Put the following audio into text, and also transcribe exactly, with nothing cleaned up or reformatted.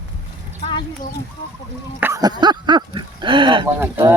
ป้าอยู่โรงโคกดี ว่างั้นก็